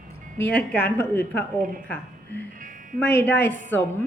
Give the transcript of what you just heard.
มีอาการผะอืดผะอมค่ะ ไม่ได้สม